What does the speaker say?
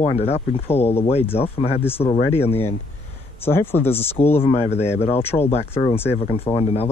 Wind it up and pull all the weeds off, and I had this little reddy on the end. So hopefully there's a school of them over there, but I'll trawl back through and see if I can find another.